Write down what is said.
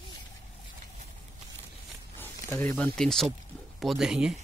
तकरीबन 300 पौधे हैं ये।